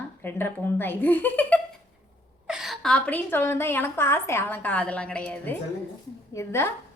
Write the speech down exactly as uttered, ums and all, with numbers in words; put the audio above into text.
ரெண்டரை பவுன் தான் இது அப்படின்னு சொல்லணும் தான் எனக்கும் ஆசை. ஆனால் அதெல்லாம் கிடையாது. இதுதான்.